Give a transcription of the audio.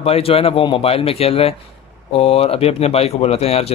भाई जो है ना वो मोबाइल में खेल रहे हैं और अभी अपने भाई को बुलाते हैं यार।